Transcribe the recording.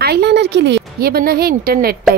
Eyeliner के लिए ये बना है इंटरनेट।